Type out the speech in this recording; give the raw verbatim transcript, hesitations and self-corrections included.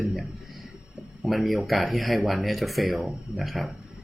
เนี่ย มันมีโอกาสที่ high one เนี่ยจะ fail นะครับ